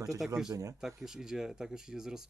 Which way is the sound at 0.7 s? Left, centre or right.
Centre.